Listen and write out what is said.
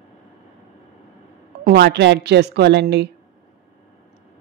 Water add చేసుకోవాలండి.